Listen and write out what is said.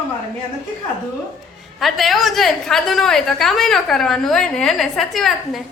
મારે મેં નથી ખાધું. હા, તો એવું જ હોય ને, ખાધું ન હોય તો કામય ન કરવાનું હોય ને, હે ને? સાચી વાત ને?